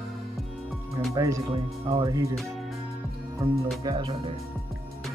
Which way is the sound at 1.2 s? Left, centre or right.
Centre.